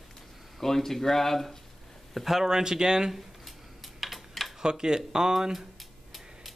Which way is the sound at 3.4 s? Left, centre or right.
Centre.